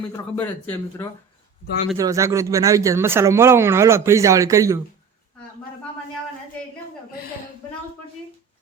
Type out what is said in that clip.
મિત્રો ખબર જ છે મિત્રો. તો આ મિત્રો જાગૃતબેન આવી ગયા છે. મસાલો મળવાનો, હલો પૈસા વાળી કરી ગયો. હા, મારા મામાને આવવાના છે એટલે હું કે પૈસા બનાવવું જ પડશે.